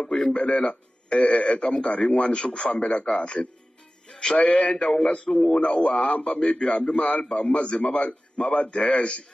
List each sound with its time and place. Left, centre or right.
0.4 s a man's voice: left
4.4 s a man's voice: left
4.7 s a man's voice: centre
5.6 s a man's voice: left